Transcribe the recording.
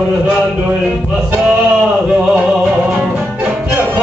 Recordando el pasado.